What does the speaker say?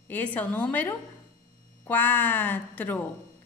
Esse é o número 4.